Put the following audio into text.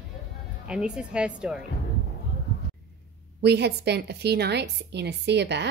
And this is her story. We had spent a few nights in Eceabat,